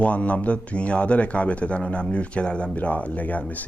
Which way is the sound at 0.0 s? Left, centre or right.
Left.